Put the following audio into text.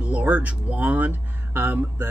Large wand.